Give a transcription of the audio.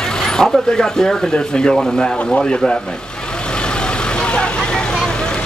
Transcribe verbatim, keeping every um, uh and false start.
I bet they got the air conditioning going in that one. What do you bet me?